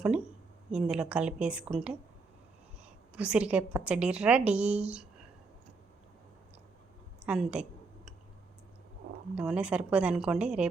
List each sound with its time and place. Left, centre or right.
0.7 s a woman's voice: centre
3.2 s a woman's voice: centre
7.3 s a sound: centre
9.3 s a woman's voice: centre